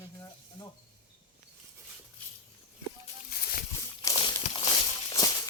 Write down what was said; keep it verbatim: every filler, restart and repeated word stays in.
Ano?